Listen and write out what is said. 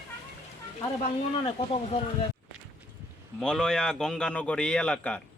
আরে বাংলো না কত বছর। মলয়া গঙ্গানগর এই এলাকার।